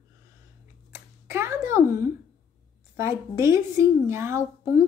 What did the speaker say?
Cada um vai desenhar o ponto.